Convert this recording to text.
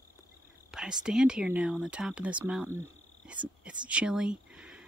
But I stand here now on the top of this mountain. It's chilly.